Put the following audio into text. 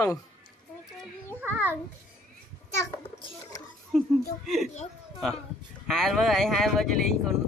ហែលមើលឯងហែលមើលជលីកូន។